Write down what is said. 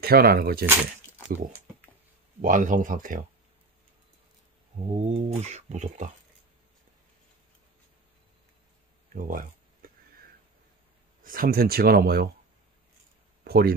태어나는 거지 이제. 그리고 완성 상태요. 오, 무섭다. 이거 봐요. 3cm가 넘어요. 폴이.